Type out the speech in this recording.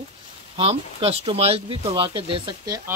हम कस्टमाइज भी करवा के दे सकते हैं।